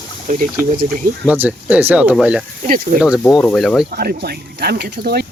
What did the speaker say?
ওইটা কি বাজে দেখি? বাজে এই সে তো বাইলা। এটা তো এটা বাজে বড় বাইলা ভাই। আরে ভাই, ধান খেতে তো ভাই।